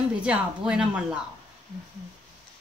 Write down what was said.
比较好，不会那么老。